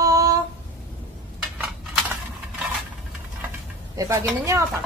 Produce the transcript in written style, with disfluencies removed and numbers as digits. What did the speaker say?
외박이는요.